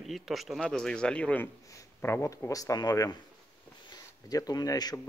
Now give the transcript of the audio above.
И то, что надо, заизолируем, проводку восстановим. Где-то у меня еще